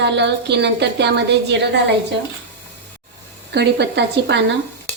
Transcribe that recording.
झालं की नंतर त्यामध्ये जिरं घालायचं, कढीपत्ताची पानं.